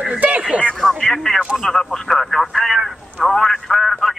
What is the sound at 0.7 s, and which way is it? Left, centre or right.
Radio, centre.